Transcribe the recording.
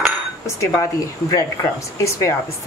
उसके बाद ये ब्रेड क्रम्स, इस पे आप इस